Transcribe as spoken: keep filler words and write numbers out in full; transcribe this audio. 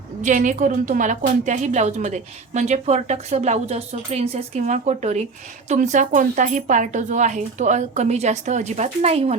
जेणेकरून तुम्हाला कोणत्याही ब्लाऊजमध्ये, म्हणजे four tucks blouse असो, प्रिन्सेस किंवा कटोरी, तुमचा कोणताही पार्ट जो आहे तो कमी जास्त अजिबात नाही होणार.